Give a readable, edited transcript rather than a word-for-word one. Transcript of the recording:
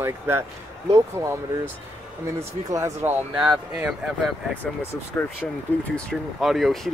Like that. Low kilometers. I mean, this vehicle has it all. Nav, AM, FM, XM with subscription, Bluetooth streaming audio, heated.